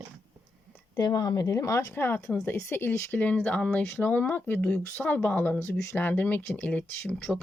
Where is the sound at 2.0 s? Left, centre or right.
Left.